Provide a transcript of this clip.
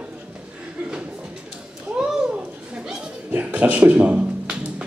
Ja, klatsch ruhig mal.